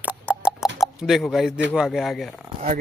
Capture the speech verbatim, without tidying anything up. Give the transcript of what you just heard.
देखो गाइस, देखो, आ गया, आ गया, आ गया.